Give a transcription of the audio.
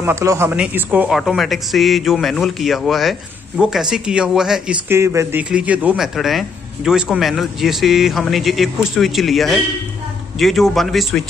मतलब हमने इसको ऑटोमेटिक से जो मैनुअल किया हुआ है वो कैसे किया हुआ है, इसके देख लीजिए दो मेथड हैं जो इसको मैनुअल, जैसे हमने ये एक पुश स्विच लिया है, ये जो one way switch.